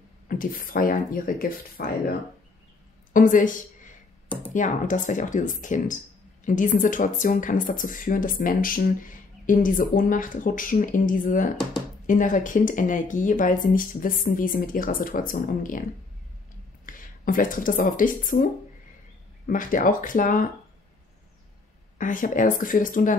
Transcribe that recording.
Und die feuern ihre Giftpfeile um sich. Ja, und das vielleicht auch dieses Kind. In diesen Situationen kann es dazu führen, dass Menschen in diese Ohnmacht rutschen, in diese innere Kindenergie, weil sie nicht wissen, wie sie mit ihrer Situation umgehen. Und vielleicht trifft das auch auf dich zu. Mach dir auch klar, ich habe eher das Gefühl, dass du in deiner